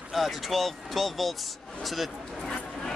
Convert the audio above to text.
To 12 volts so that.